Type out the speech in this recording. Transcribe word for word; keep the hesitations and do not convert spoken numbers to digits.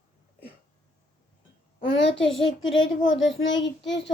Ona teşekkür edip odasına gitti.